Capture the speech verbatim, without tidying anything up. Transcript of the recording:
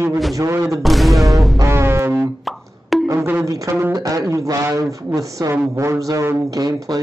You enjoy the video. Um, I'm gonna be coming at you live with some Warzone gameplay.